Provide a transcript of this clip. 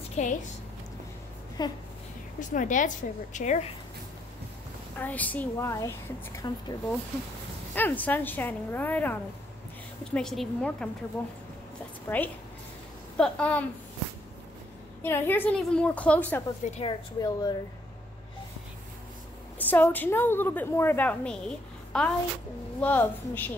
Case. Here's my dad's favorite chair. I see why. It's comfortable. And the sun's shining right on it, which makes it even more comfortable. That's bright. But, you know, here's an even more close-up of the Terex wheel loader. So, to know a little bit more about me, I love machines.